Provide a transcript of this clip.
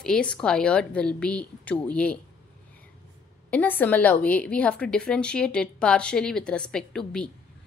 A squared will be 2a. In a similar way, we have to differentiate it partially with respect to b.